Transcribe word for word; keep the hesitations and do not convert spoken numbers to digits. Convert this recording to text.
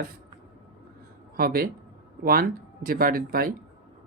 হবে one divided by.